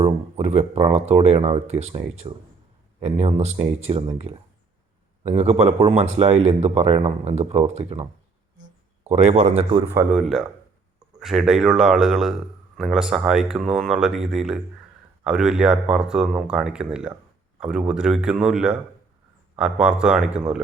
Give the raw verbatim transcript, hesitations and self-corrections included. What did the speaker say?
ഒരു വെപ്രാളത്തോടെയാണ് ആ വ്യക്തിയെ സ്നേഹിച്ചത്. എന്നെ ഒന്ന് സ്നേഹിച്ചിരുന്നെങ്കിൽ. നിങ്ങൾക്ക് പലപ്പോഴും മനസ്സിലായില്ല എന്ത് പറയണം, എന്ത് പ്രവർത്തിക്കണം. കുറേ പറഞ്ഞിട്ട് ഒരു ഫലവുമില്ല. പക്ഷേ ഇടയിലുള്ള ആളുകൾ നിങ്ങളെ സഹായിക്കുന്നു എന്നുള്ള രീതിയിൽ അവർ വലിയ ആത്മാർത്ഥത ഒന്നും കാണിക്കുന്നില്ല. അവർ ഉപദ്രവിക്കുന്നുമില്ല, ആത്മാർത്ഥത കാണിക്കുന്നുമില്ല.